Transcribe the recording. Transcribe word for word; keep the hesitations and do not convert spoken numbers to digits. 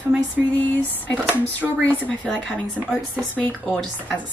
For my smoothies. I got some strawberries if I feel like having some oats this week or just as a